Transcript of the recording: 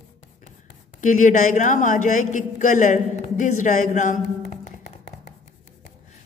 के लिए डायग्राम आ जाए कि colour this diagram.